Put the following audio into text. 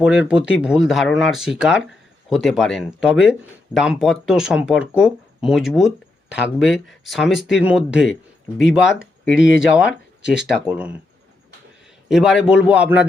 অপরের প্রতি ভুল ধারণার শিকার হতে পারেন, তবে দাম্পত্য সম্পর্ক মজবুত থাকবে। স্বামী স্ত্রীর মধ্যে বিবাদ এড়িয়ে যাওয়ার চেষ্টা করুন। এবারে বলবো আপনাদের।